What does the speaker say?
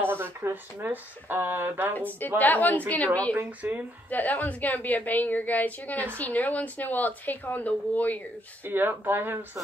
Father Christmas. That one's gonna be soon. That one's gonna be a banger, guys. You're gonna see Nerlens Noel take on the Warriors. Yep, by himself.